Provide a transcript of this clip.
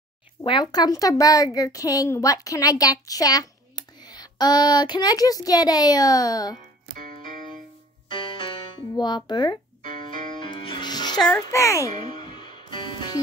Welcome to Burger King. What can I get ya? Can I just get a Whopper? Sure thing.